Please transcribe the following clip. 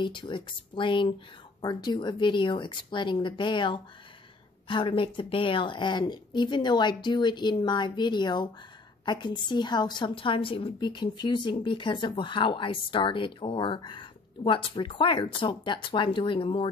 To explain or do a video explaining the bail, how to make the bail. And even though I do it in my video, I can see how sometimes it would be confusing because of how I started or what's required. So that's why I'm doing a more